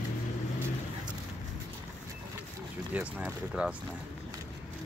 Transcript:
Чудесная, прекрасная.